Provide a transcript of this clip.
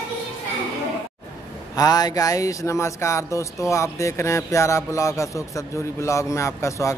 Hi guys, नमस्कार दोस्तों, आप देख रहे हैं प्यारा ब्लॉग अशोक सतजोरी ब्लॉग में आपका स्वागत।